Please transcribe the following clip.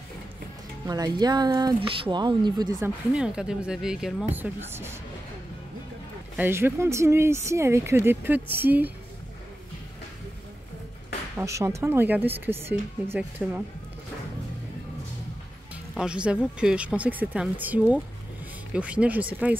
Voilà, il y a du choix au niveau des imprimés. Regardez, vous avez également celui-ci. Allez, je vais continuer ici avec des petits. Alors, je suis en train de regarder ce que c'est exactement. Alors, je vous avoue que je pensais que c'était un petit haut. Et au final, je ne sais pas.